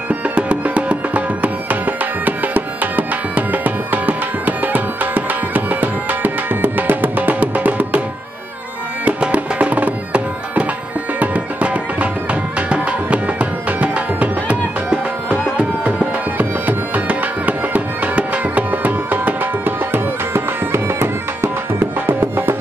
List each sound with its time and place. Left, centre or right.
0.1 s music: right
9.2 s music: right